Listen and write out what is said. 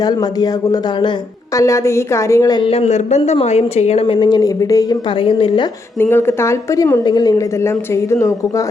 മതിയാകുന്നതാണ്. അല്ലാതെ ഈ കാര്യങ്ങളെല്ലാം നിർബന്ധമായും ചെയ്യണമെന്ന് ഞാൻ എവിടെയും പറയുന്നില്ല. നിങ്ങൾക്ക് താല്പര്യമുണ്ടെങ്കിൽ നിങ്ങളിതെല്ലാം ചെയ്തു നോക്കുക.